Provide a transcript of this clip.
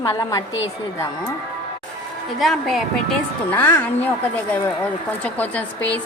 మళ్ళీ మట్టి వేసేద్దాము. ఇదా పెట్టేసుకున్నా అన్నీ ఒక దగ్గర కొంచెం కొంచెం స్పేస్.